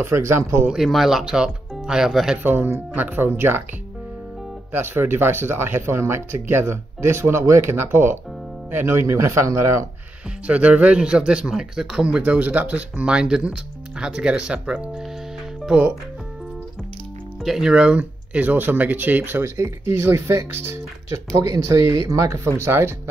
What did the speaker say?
For example, in my laptop, I have a headphone microphone jack. That's for devices that are headphone and mic together. This will not work in that port. It annoyed me when I found that out. So there are versions of this mic that come with those adapters. Mine didn't. I had to get it separate. But getting your own is also mega cheap, so it's easily fixed. Just plug it into the microphone side.